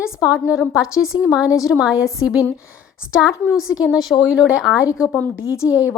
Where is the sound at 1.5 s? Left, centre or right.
Left.